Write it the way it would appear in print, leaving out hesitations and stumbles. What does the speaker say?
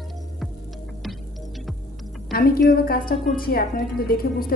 আমি কিভাবে কাজটা করছি আপনারা কিন্তু দেখে বুঝতে